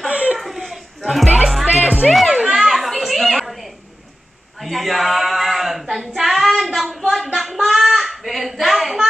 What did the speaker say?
Ang bilis, Beshi! Yan. Tanchan, dangpot, dakma! Dakma!